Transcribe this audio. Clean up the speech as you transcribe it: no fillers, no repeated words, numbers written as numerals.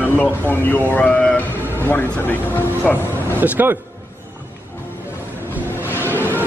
A lot on your running technique. So let's go.